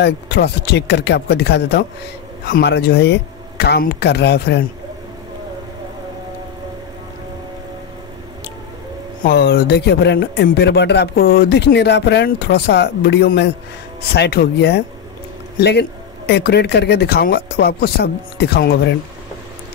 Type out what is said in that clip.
थोड़ा सा चेक करके आपको दिखा देता हूँ हमारा जो है ये काम कर रहा है फ्रेंड। और देखिए friend, ampere border आपको दिख नहीं रहा फ्रेंड, थोड़ा सा वीडियो में साइट हो गया है, लेकिन एक्यूरेट करके दिखाऊंगा तो आपको सब दिखाऊंगा फ्रेंड।